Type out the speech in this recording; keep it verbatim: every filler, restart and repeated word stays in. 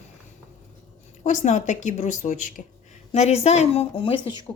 Ось на отакі брусочки. Нарізаємо у мисочку.